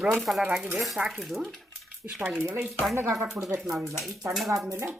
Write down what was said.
Brown colour ಆಗಿದೆ, ಸಾಕಿದು. ಇಷ್ಟಾಗಿದೆಯಲ್ಲ, ಇದು ತಣ್ಣಗೆ ಹಾಕಕ್ಕೆ ಬಿಡ್ಬೇಕು ನಾವೀಗ. ಇದು ತಣ್ಣಗಾದ್ಮೇಲೆ.